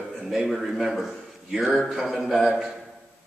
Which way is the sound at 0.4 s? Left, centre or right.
Centre.